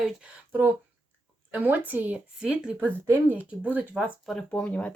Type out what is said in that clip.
Про емоції світлі, позитивні, які будуть вас переповнювати.